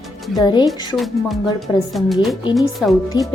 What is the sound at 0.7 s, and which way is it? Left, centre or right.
Speech, centre.